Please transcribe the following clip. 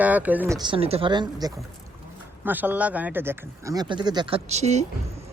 কেউ যদি নিতে চান নিতে পারেন। দেখুন মাশাআল্লাহ, গাড়িটা দেখেন, আমি আপনাদেরকে দেখাচ্ছি।